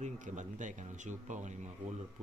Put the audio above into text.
Kay bantay kanang siupaw kaning mga color.